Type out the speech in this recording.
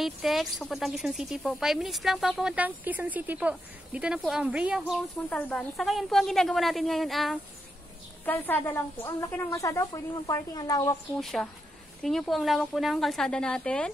Text, papuntang Quezon City po. 5 minutes lang pa papuntang Quezon City po. Dito na po ang Bria Homes Montalban. Sa ngayon po, ang ginagawa natin ngayon ang kalsada lang po. Ang laki ng kalsada, pwedeng mag-parking, ang lawak po siya. Tingnan niyo po ang lawak po ng kalsada natin.